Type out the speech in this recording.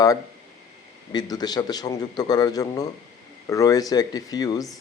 Plug বিদ্যুতের সাথে সংযুক্ত করার জন্য, রয়েছে একটি ফিউজ।